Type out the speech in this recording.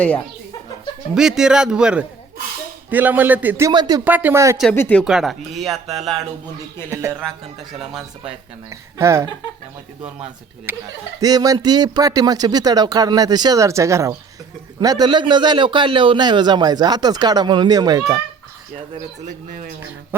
या भीती रातभर. तिला म्हणलं, ती ती म्हणते पाठीमागच्या भीती काढा. ती आता लाडू बुंदी केलेलं राखण कशाला, माणसं पाहिजेत का नाही? हा. त्यामुळे ती दोन माणसं ठेवले राखण. ती म्हणती पाठीमागच्या भिताडावर काढ, नाही तर शेजारच्या घरावर, नाही तर लग्न झाल्यावर काढल्यावर नाही हो जमायचं, आताच काढा म्हणून नियम आहे का? शेजाऱ्याचं लग्न आहे म्हणून.